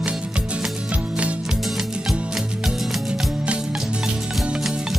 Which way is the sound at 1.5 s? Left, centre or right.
Centre.